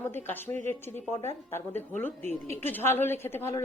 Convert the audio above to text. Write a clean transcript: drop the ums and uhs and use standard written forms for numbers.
মধ্যে Kashmiri red chilli powder, তার মধ্যে হলুদ দিয়ে দিই। একটু ঝাল হলে খেতে ভালো।